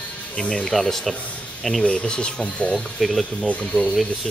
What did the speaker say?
Emailed Alistair. Anyway, this is from VOG, Villa Glamorgan Brewery. This